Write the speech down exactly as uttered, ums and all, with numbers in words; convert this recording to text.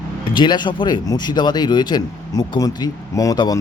জেলা সফরে মুর্শিদাবাদেই রয়েছেন মুখ্যমন্ত্রী মমতা।